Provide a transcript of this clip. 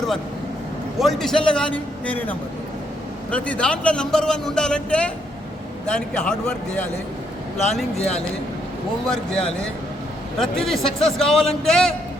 One. పొలిటీషియన్లో కానీ నేనే number one. ప్రతి దాంట్లో నెంబర్ వన్ ఉండాలంటే దానికి హార్డ్ వర్క్ చేయాలి, ప్లానింగ్ చేయాలి, హోంవర్క్ చేయాలి. ప్రతిదీ సక్సెస్ కావాలంటే.